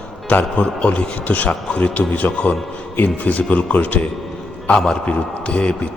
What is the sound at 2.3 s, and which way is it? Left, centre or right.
Speech, left.